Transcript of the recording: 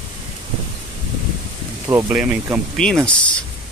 Um problema em Campinas.